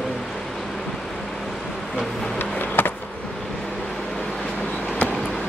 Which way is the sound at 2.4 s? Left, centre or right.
Left.